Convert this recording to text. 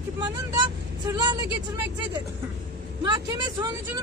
Ekipmanını da tırlarla getirmektedir. Mahkeme sonucunu